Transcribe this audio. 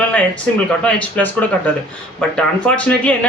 H simple காட்டும், H plus கூட காட்டாது. பட் அன்ஃபார்ச்சுனேட்லி என்ன